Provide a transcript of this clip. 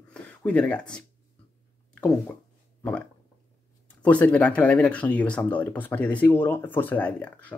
Quindi ragazzi, comunque, vabbè. Forse arriverà anche la live reaction di Juve Sampdoria, post partita di sicuro, e forse la live reaction.